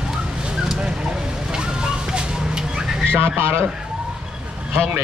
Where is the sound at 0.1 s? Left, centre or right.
Centre.